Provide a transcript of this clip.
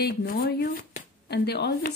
They ignore you and they always